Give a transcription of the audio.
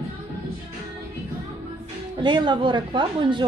Lei lavora qua, buongiorno.